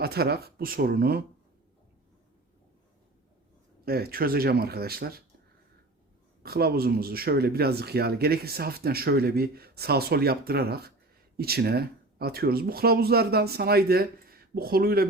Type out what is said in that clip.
Atarak bu sorunu, evet, çözeceğim arkadaşlar. Kılavuzumuzu şöyle birazcık yağlı, gerekirse hafiften şöyle bir sağ sol yaptırarak içine atıyoruz. Bu kılavuzlardan sanayide bu koluyla.